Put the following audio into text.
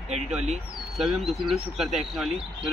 Edit वाली। तो अभी हम दूसरी वीडियो शूट करते हैं एक्शन वाली। चलो।